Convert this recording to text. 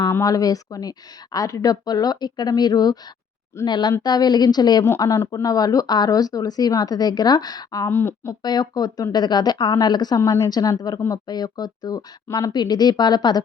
నామాలు వేసుకొని అరటిడొప్పల్లో ఇక్కడ మీరు నెలంతా వెలిగించలేము అని అనుకున్న వాళ్ళు ఆ రోజు తులసి మాత దగ్గర 31 ఒత్తు ఉంటుంది కదా, ఆ నెలకు సంబంధించినంత వరకు 31 ఒత్తు, మన పిండి దీపాలు.